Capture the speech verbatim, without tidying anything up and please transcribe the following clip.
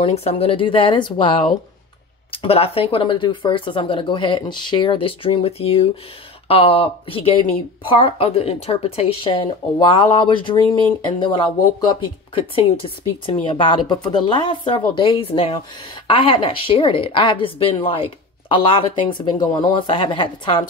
So I'm gonna do that as well. But I think what I'm gonna do first is I'm gonna go ahead and share this dream with you. Uh, he gave me part of the interpretation while I was dreaming. And then when I woke up, he continued to speak to me about it. But for the last several days now, I had not shared it. I have just been like, a lot of things have been going on, so I haven't had the time.